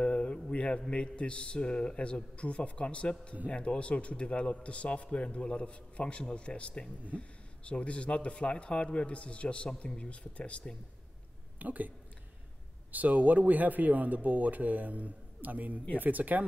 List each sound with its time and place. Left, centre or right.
0.0 s a man's voice: left
11.6 s a man's voice: right
12.9 s a man's voice: right